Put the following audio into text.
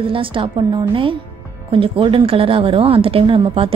இதெல்லாம் ஸ்டாப் பண்ணோடனே கொஞ்சம் கோல்டன் கலராக வரும். அந்த டைமில் நம்ம பார்த்து.